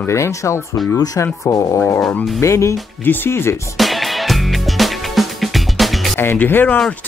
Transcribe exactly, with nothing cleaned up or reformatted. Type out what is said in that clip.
Confidential solution for many diseases. And here are